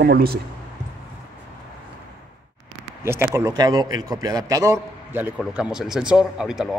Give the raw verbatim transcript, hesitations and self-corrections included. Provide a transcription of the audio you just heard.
Cómo luce. Ya está colocado el cople adaptador, ya le colocamos el sensor, ahorita lo vamos.